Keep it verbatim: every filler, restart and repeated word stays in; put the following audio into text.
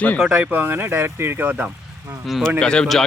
Work out అయిపోగానే direct ఇడికే వద్దాం. కోడిని కాసేపు. తీసుకొని.